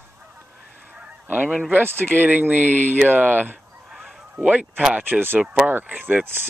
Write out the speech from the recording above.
I'm investigating the white patches of bark that's